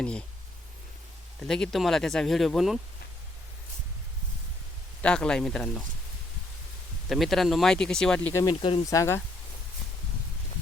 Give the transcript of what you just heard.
आहे. तर लगेच तुम्हाला त्याचा व्हिडिओ बनवून टाकला आहे मित्रांनो. तर मित्रांनो, माहिती कशी वाटली कमेंट करून सांगा.